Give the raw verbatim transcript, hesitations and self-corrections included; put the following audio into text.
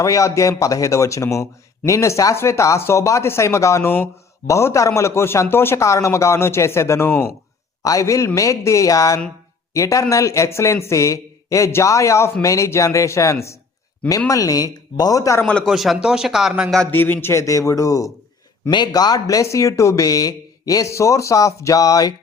అరవై అధ్యాయం పదహైదవ వచనము. నిన్ను శాశ్వత శోభాతిశయముగాను బహుతరములకు సంతోష కారణముగాను చేసెదను. I will make thee an eternal excellency, a joy of many generations. మిమ్మల్ని బహుతరములకు సంతోష కారణంగా దీవించే దేవుడు. May God bless you to be a source of joy.